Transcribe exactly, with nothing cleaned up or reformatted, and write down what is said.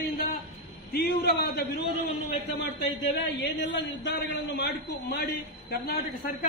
ತೀವ್ರವಾದ ವಿರೋಧವನ್ನು ವ್ಯಕ್ತ ಮಾಡ್ತಾ ಇದ್ದೇವೆ. ಏನೆಲ್ಲ ನಿರ್ಧಾರಗಳನ್ನು ಮಾಡಿಕೊ ಮಾಡಿ ಕರ್ನಾಟಕ ಸರ್ಕಾರ.